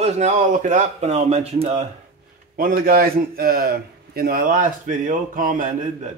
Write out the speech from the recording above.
Now I'll look it up and I'll mention one of the guys in my last video commented that